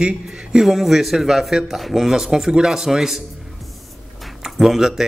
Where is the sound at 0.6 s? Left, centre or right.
Centre.